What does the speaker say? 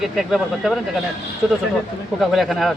Tag ব্যবহার করতে পারেন, যেখানে ছোটো ছোটো পোকাগুলো এখানে।